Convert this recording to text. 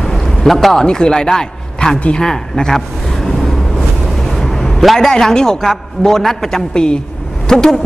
แล้วก็นี่คือรายได้ทางที่ 5 นะครับ รายได้ทางที่ 6 ครับ โบนัสประจำปี ทุกๆ